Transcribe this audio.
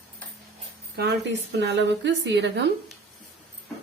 1/4 teaspoon அளவுக்கு சீரகம்.